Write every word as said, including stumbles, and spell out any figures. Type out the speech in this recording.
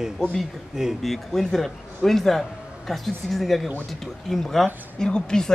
Obika. Bika. Oendesera oendesa kasweet sixteen kake hot dog, imbwa iri kupisa.